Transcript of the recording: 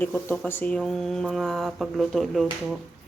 Ko to kasi yung mga pagluto-luto.